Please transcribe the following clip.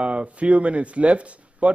Few minutes left, but